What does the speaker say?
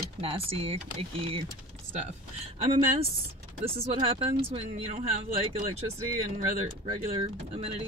Nasty, icky stuff. I'm a mess. This is what happens when you don't have like electricity and rather regular amenities.